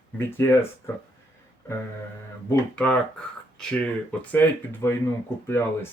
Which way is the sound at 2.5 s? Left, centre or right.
Centre.